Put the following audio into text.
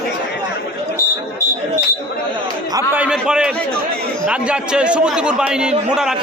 Half টাইমের পরে ডাক যাচ্ছে সুবুদ্ধিপুর বাহিনীর মোটা রাখি।